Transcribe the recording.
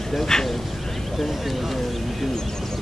Thank you.